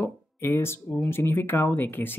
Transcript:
Es un significado de que sí.